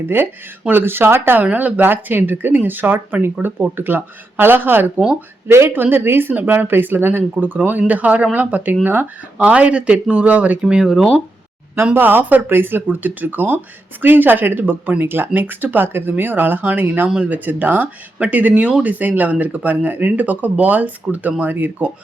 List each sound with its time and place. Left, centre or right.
0.2 s speech: right
1.5 s speech: right
5.5 s speech: right
5.7 s speech: right
9.4 s speech: right
11.9 s speech: right